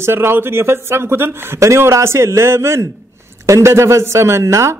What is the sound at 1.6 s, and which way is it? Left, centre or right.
Speech, right.